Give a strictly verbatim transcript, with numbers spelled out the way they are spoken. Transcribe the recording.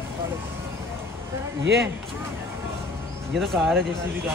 ये ये तो कार है, जैसी भी कार।